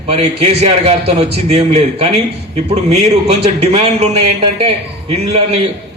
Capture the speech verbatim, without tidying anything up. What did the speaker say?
మరి కేసీఆర్ గారితో వచ్చింది ఏం లేదు. కానీ ఇప్పుడు మీరు కొంచెం డిమాండ్లు ఉన్నాయి ఏంటంటే ఇండ్లని.